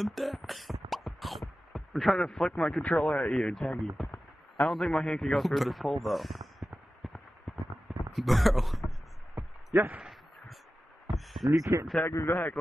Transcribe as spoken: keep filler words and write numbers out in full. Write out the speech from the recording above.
That. I'm trying to flick my controller at you and tag you. I don't think my hand can go through this hole though. Bro. Yes! And you can't tag me back.